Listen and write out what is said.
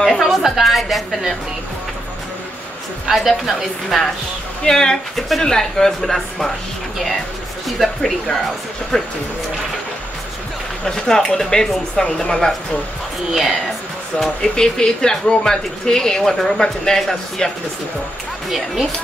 If I was a guy, definitely. I definitely smash. Yeah, if I like girls, but I smash. Yeah, she's a pretty girl. She's pretty, yeah. And she talk about the bedroom song, them a lot too. Yeah. So if it's that romantic thing and you want a romantic night, that's she have to listen to. Yeah, me.